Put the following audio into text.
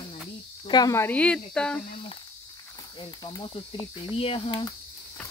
Camarita. Aquí tenemos el famoso tripe vieja.